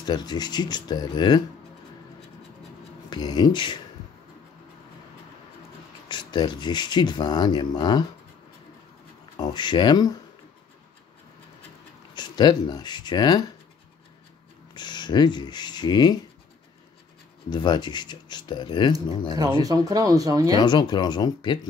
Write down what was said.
44, 5, 42, nie ma, 8, 14, 30, 24, no na razie. Krążą, krążą, nie? Krążą, krążą, 15.